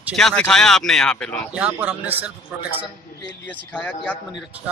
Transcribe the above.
क्या सिखाया आपने यहाँ पे लोगों को? यहाँ पर हमने सेल्फ प्रोटेक्शन के लिए सिखाया कि आत्मनिरक्षा।